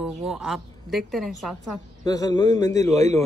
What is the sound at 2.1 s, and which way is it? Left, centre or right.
A man's voice, centre.